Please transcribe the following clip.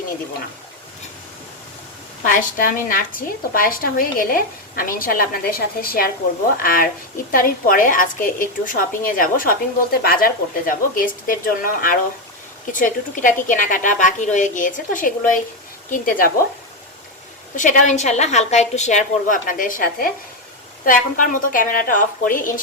চিনি দিব না। পায়েসটা আমি নাড়ছি, তো পায়েসটা হয়ে গেলে আমি ইনশাল্লাহ আপনাদের সাথে শেয়ার করব। আর ইফতারির পরে আজকে একটু শপিংয়ে যাব, শপিং বলতে বাজার করতে যাব। গেস্টদের জন্য আরও কিছু একটু টুকিটাকি কেনাকাটা বাকি রয়ে গিয়েছে, তো সেগুলোই কিনতে যাব। তো সেটাও ইনশাল্লাহ হালকা একটু শেয়ার করব আপনাদের সাথে। তো এখনকার মতো ক্যামেরাটা অফ করি।